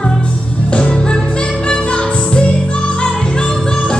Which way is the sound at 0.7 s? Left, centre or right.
Left.